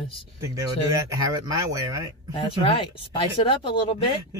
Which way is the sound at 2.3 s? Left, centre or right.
Left.